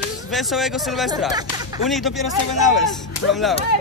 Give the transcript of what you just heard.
Wesołego Sylwestra. U nich dopiero 7 hours from now.